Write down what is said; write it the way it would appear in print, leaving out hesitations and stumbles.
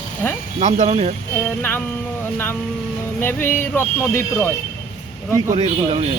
হ্যাঁ। নাম জানো নি? নাম মেবি রত্নদীপ রয়। কি করে এরকম জানো নি?